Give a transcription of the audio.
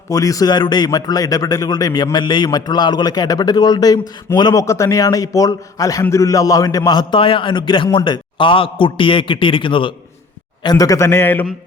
പോലീസുകാരുടെയും മറ്റുള്ള ഇടപെടലുകളുടെയും MLAയും മറ്റുള്ള ആളുകളൊക്കെ ഇടപെടലുകളുടെയും മൂലമൊക്കെ തന്നെയാണ് ഇപ്പോൾ അൽഹംദുലില്ലാഹ് അള്ളാഹുവിന്റെ മഹത്തായ അനുഗ്രഹം കൊണ്ട് ആ കുട്ടിയെ കിട്ടിയിരിക്കുന്നത്. എന്തൊക്കെ തന്നെയായാലും.